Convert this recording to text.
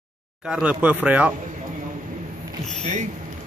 Carlo e poi offre A. Ok.